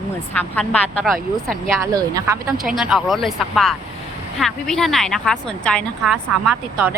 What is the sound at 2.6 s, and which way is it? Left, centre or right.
A woman's voice, centre.